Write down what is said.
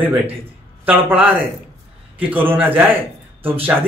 बैठे थे, तड़पड़ा रहे थे कि कोरोना जाए तो हम शादी।